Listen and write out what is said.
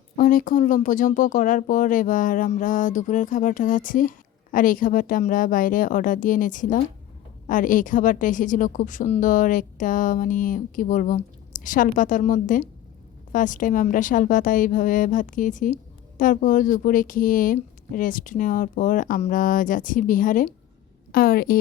অনেকক্ষণ লম্পঝম্প করার পর এবার আমরা দুপুরের খাবারটা খাচ্ছি। আর এই খাবারটা আমরা বাইরে অর্ডার দিয়ে এনেছিলাম। আর এই খাবারটা এসেছিলো খুব সুন্দর একটা, মানে কি বলবো, শালপাতার মধ্যে। ফার্স্ট টাইম আমরা শালপাতা এইভাবে ভাত খেয়েছি। তারপর দুপুরে খেয়ে রেস্ট নেওয়ার পর আমরা যাচ্ছি বিহারে। আর এই